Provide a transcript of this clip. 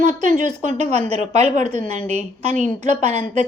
మొత్తం చూసుకుంటే 100 రూపాయలు పడుతుందండి. కానీ ఇంట్లో పని అంతా.